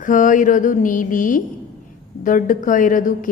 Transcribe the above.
ಖ ಇರೋದು ನೀಲಿ, ದೊಡ್ಡ ಖ ಇರೋದು.